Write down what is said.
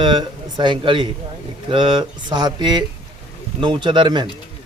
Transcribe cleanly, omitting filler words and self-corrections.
सायंकाळी एक 6 ते 9च्या दरम्यान.